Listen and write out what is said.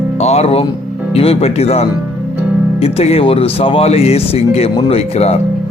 ஆர்வம் இவை பற்றி தான் இத்தகைய ஒரு சவாலை இயேசு இங்கே முன்வைக்கிறார்.